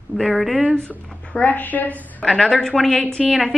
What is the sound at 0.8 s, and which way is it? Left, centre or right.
A woman's voice, left.